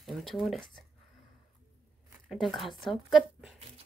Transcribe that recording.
엄청 오래 했어요. 일단 가서 끝!